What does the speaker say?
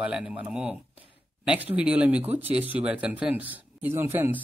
మనము నెక్స్ట్ వీడియోలో మీకు చేసి చూపెడతాను ఫ్రెండ్స్. ఇదిగోండి ఫ్రెండ్స్.